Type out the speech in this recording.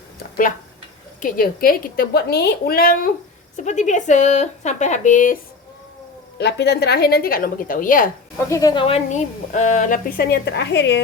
Tak apalah. Sikit je. Okey, kita buat ni ulang seperti biasa sampai habis. Lapisan terakhir nanti Kak Noh bagi tahu ya. Okey kawan-kawan, ni lapisan yang terakhir ya.